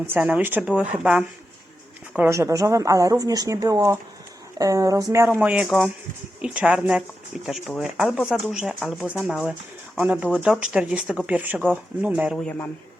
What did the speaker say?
Cenę. Jeszcze były chyba w kolorze beżowym, ale również nie było rozmiaru mojego i czarne i też były albo za duże, albo za małe. One były do 41 numeru, ja mam.